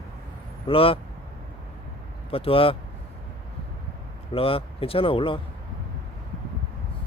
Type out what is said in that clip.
올라와. 아파트 와. 올라와. 괜찮아, 올라와.